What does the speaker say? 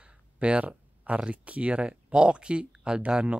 per arricchire pochi al danno